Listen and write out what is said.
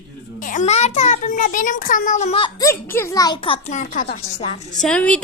Mert abimle benim kanalıma 300 like atın arkadaşlar. Sen video.